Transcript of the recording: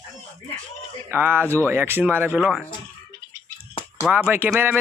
આ જુઓ, એક્શન મારે પેલો. વાહ ભાઈ, કેમેરામેન.